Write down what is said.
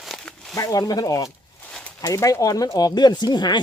ใบอ่อนมันทันออก ให้ใบอ่อนมันออกเดือนสิงหา